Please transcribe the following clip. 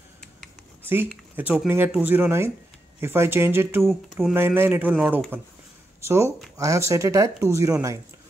See, it's opening at 209. If I change it to 299, it will not open. So I have set it at 209.